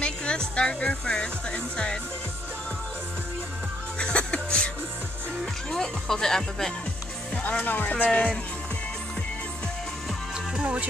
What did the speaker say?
Make this darker first, the inside. Can you hold it up a bit? I don't know where it's facing. I don't know what